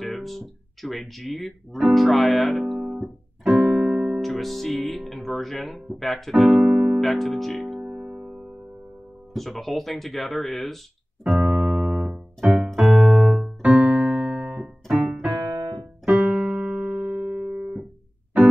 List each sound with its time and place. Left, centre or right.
0.0 s speech: centre
2.9 s music: centre
3.5 s music: centre
4.2 s speech: centre
7.0 s speech: centre
7.6 s music: centre
9.3 s speech: centre
11.2 s keyboard: centre
11.7 s music: centre
12.4 s keyboard: centre
13.7 s keyboard: right
14.6 s keyboard: centre